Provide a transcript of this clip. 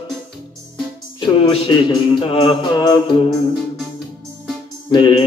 주신다고.